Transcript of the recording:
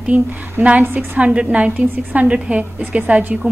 9600 है। इसके साथ जी को।